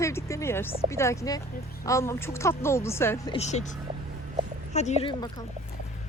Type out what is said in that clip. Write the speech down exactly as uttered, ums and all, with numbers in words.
Sevdiklerini yersin. Bir dahakine almam. Çok tatlı oldun sen eşek. Hadi yürüyün bakalım.